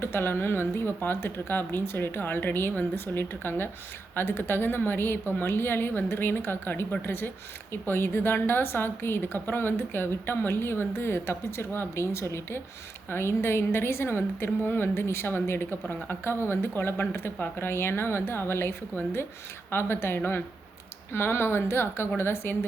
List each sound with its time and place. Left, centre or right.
0.0 s a woman's voice: left